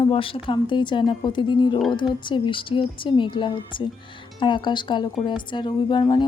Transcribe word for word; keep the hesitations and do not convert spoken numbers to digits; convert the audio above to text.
বর্ষা থামতেই চায় না, প্রতিদিনই রোদ হচ্ছে, বৃষ্টি হচ্ছে, মেঘলা হচ্ছে, আর আকাশ কালো করে আসছে। আর রবিবার মানে।